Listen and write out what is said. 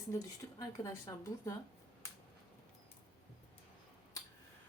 Düştük. Arkadaşlar, burada.